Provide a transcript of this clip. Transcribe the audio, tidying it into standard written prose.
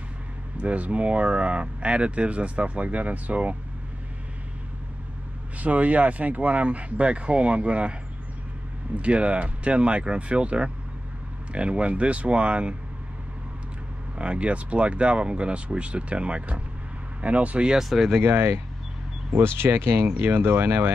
There's more additives and stuff like that. And so yeah, I think when I'm back home, I'm gonna get a 10 micron filter, and when this one gets plugged up, I'm gonna switch to 10 micron. And also yesterday the guy was checking, even though I never